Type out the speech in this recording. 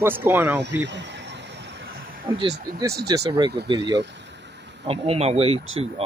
What's going on, people? This is just a regular video. I'm on my way to